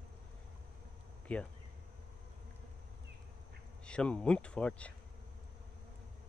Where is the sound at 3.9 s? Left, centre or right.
Centre.